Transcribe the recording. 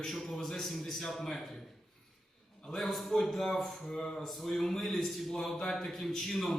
Якщо повезе, 70 метрів. Але Господь дав свою милість і благодать таким чином.